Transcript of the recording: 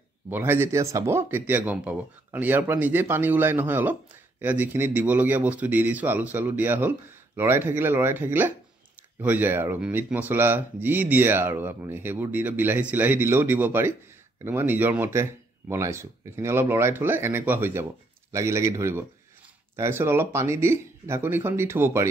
বনাই যেতিয়া চাব তেতিয়া গম পাব, কাৰণ ইয়াৰ পৰা নিজেই পানী ওলাই নহয় অলপ। এয়া যিখিনি দিবলগীয়া বস্তু দি দিছোঁ, আলু চালু দিয়া হ'ল, লৰাই থাকিলে লৰাই থাকিলে হৈ যায়। আৰু মিট মছলা যি দিয়ে আৰু আপুনি সেইবোৰ দি, বিলাহী চিলাহী দিলেও দিব পাৰি, কিন্তু মই নিজৰ মতে বনাইছোঁ। সেইখিনি অলপ লৰাই থ'লে এনেকুৱা হৈ যাব, লাগি লাগি ধৰিব। তাৰপিছত অলপ পানী দি ঢাকনিখন দি থ'ব পাৰি।